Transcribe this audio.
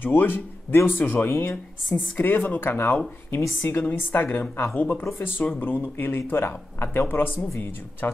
De hoje, dê o seu joinha, se inscreva no canal e me siga no Instagram, @professorbrunoeleitoral. Até o próximo vídeo. Tchau,